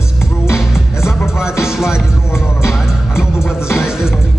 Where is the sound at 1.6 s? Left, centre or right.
Centre.